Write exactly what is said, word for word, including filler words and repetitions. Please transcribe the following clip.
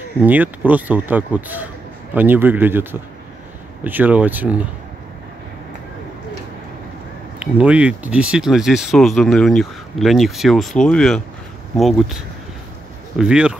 Нет, просто вот так вот они выглядят очаровательно. Ну и действительно здесь созданы у них, для них все условия. Могут вверх.